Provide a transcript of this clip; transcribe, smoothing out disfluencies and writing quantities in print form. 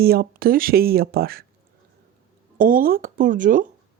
Yaptığı şeyi yapar. Oğlak Burcu.